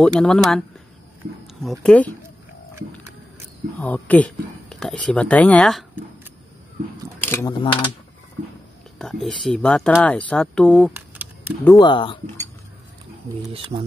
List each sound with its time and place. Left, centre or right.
0.0 s speech: centre
3.8 s speech: centre
7.2 s speech: centre
7.6 s speech: centre
8.9 s speech: centre
10.9 s typing: centre
11.8 s speech: centre
13.5 s speech: right